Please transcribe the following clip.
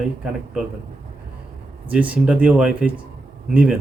Connect করবেন, যে সিমটা দিয়ে ওয়াইফাই নেবেন।